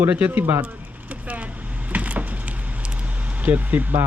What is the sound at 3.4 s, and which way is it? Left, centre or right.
Speech, right.